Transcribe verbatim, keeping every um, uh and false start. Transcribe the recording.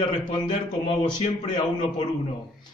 A responder, como hago siempre, a uno por uno.